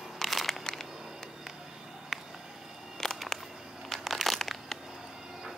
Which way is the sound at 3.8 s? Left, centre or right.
Centre.